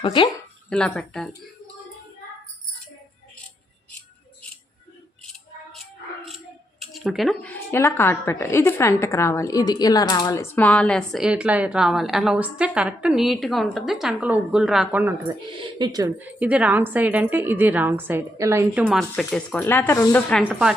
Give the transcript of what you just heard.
Okay, ఇలా పెట్టాలి. ఓకేనా? ఇలా కాట్ పెట్టాలి. ఇది ఫ్రంట్కి రావాలి, ఇది ఇలా రావాలి, స్మాల్ ఎస్ ఇట్లా రావాలి. అలా వస్తే కరెక్ట్ నీట్గా ఉంటుంది, చంకలో ఉగ్గులు రాకుండా ఉంటుంది. ఇది చూడండి, ఇది రాంగ్ సైడ్ అంటే ఇది రాంగ్ సైడ్, ఇలా ఇంటూ మార్క్ పెట్టేసుకోవాలి. లేకపోతే రెండు ఫ్రంట్ పార్ట్.